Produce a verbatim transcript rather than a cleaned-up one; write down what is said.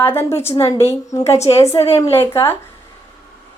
బాధ అనిపించిందండి. ఇంకా చేసేదేం లేక.